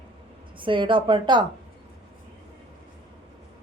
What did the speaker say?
Side open കേട്ടോ.